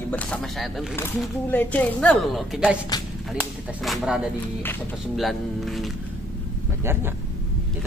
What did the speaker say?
Bersama saya tentunya di Bule Channel. Oke guys, kali ini kita sedang berada di SMP 9 Banjarnya. Kita